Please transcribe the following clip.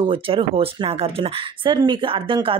వచ్చారు host Nagarjuna. Sir మీకు అర్థం కాదు.